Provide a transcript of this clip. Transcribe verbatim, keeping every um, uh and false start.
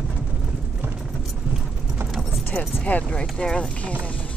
That was Ted's head right there that came in.